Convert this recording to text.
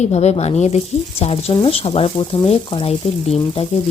এইভাবে বানিয়ে দেখি। যার জন্য সবার প্রথমে কড়াইতে ডিমটাকে।